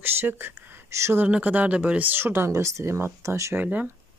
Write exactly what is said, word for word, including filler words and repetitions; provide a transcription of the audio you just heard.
Şık. Şuralarına kadar da böyle, şuradan göstereyim hatta şöyle.